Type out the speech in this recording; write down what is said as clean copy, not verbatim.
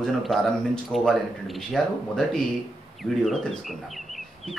పూజను ప్రారంభించుకోవాలి అనేటువంటి విషయాలు మొదటి వీడియోలో తెలుసుకున్నాం.